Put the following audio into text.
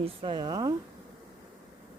있어요.